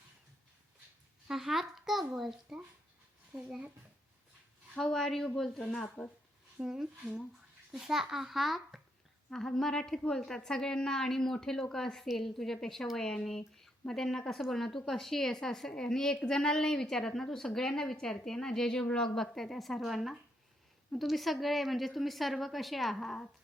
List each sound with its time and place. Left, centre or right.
1.3 s a child's voice: centre
4.8 s a woman's voice: centre
6.6 s speech: right
7.7 s a child's voice: centre
9.3 s a woman's voice: centre